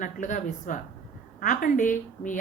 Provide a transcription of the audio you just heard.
అన్నట్లుగా విశ్వ. ఆపండి మీ.